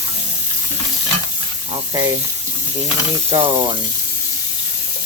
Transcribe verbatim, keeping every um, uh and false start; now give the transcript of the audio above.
โอเคทิ้งนี่ก่อน